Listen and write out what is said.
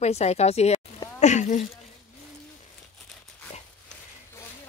ไปใส่เขาสิ